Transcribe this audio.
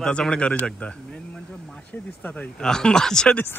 तसं पण करू शकता. मेन म्हणजे मासे दिसतात इथे. मासे दिसतात.